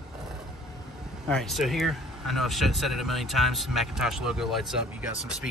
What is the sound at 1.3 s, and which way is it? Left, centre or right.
Speech, centre.